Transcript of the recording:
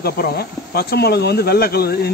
அப்புறம் பச்சை மிளகு வந்து வெள்ளை கலர்.